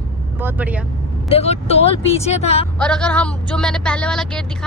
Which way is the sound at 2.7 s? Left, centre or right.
Centre.